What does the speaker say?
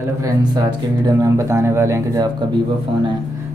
Hello friends, आज के video में हम बताने वाले हैं कि जो आपका वीवो फ़ोन है।